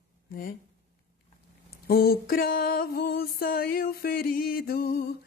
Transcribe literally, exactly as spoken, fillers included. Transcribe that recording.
Né? O cravo saiu ferido.